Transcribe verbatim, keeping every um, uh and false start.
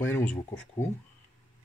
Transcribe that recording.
Spojenou zvukovku.